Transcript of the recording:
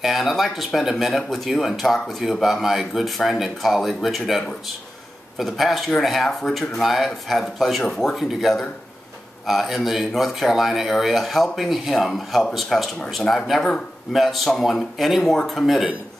And I'd like to spend a minute with you and talk with you about my good friend and colleague, Richard Edwards. For the past year and a half, Richard and I have had the pleasure of working together in the North Carolina area, helping him help his customers. And I've never met someone any more committed